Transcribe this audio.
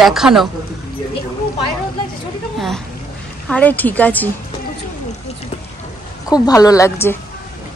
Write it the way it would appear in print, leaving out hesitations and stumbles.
দেখানো। হ্যাঁ, আরে ঠিক আছে, খুব ভালো লাগছে।